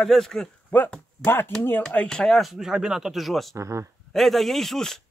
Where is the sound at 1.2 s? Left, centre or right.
Left.